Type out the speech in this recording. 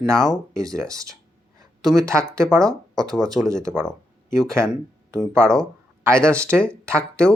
Now is rest. তুমি থাকতে পারো অথবা চলে যেতে পারো। You can, তুমি পারো, আইদার স্টে, থাকতেও।